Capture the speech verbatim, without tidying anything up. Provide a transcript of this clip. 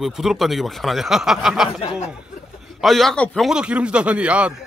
왜 부드럽다는 얘기밖에 안 하냐? 기름지고. 아, 아까 병어도 기름지다더니, 야.